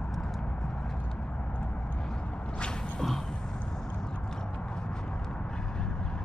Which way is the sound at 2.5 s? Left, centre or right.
Centre.